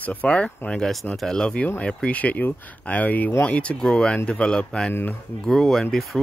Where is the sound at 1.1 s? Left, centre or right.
Centre; by 3.7 s left.